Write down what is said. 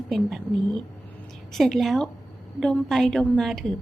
เป็นแบบนี้ เสร็จแล้วดมไปดมมาถือ